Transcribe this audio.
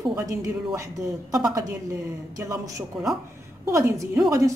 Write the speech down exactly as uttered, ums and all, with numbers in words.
وغادي نديروا له واحد الطبقة ديال ديال la mousse chocolat وغادي نزينوه وغادي.